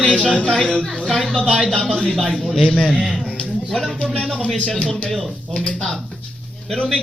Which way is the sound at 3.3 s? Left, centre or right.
Left.